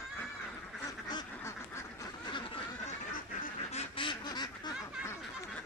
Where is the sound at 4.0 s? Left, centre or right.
Left.